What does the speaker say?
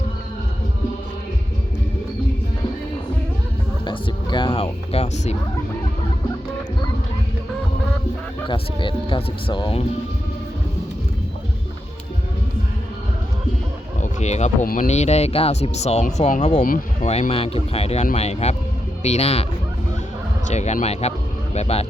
89 90 91 92 โอเคครับผมวันนี้ได้ 92 ฟองครับผม ไว้มาเก็บไข่ด้วยกันใหม่ครับ ปีหน้า เจอกันใหม่ครับ บ๊ายบาย